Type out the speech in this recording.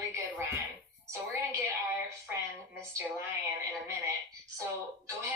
Good rhyme. So we're going to get our friend Mr. Lion in a minute. So go ahead.